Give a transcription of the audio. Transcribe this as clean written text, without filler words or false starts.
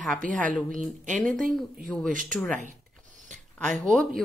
Happy Halloween, anything you wish to write. I hope you